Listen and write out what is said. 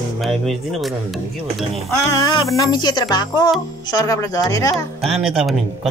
मिच्दिनु पर्यो नि, के भयो नि? अब नमिचेत्र भएको स्वर्गबाट झरेर। ताने त पनि।